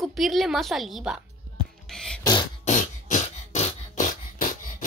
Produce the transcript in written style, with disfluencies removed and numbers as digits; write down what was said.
Escupirle más saliva.